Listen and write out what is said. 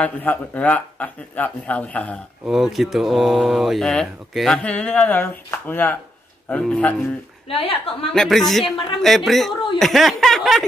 Bisa bergerak, pasti kita bisa usaha. Oh gitu. Oh iya, oke. Pasti ini kan harus punya, harus bisa di Lah ya kok mang Nek prinsip merem turu ya.